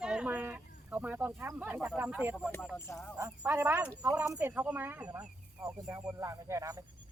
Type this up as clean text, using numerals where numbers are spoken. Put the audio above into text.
เขามาตอนค่ำหลังจากรำเสร็จ มาตอนเช้า ป้าในบ้านเขารำเสร็จเขาก็มา เอาขึ้นไปข้างบนล่างไม่แช่น้ำเลย